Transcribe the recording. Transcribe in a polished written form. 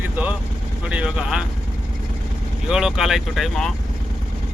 ಇದ್ದು ನೋಡಿ, ಇವಾಗ 7:15 ಆಯಿತು ಟೈಮು.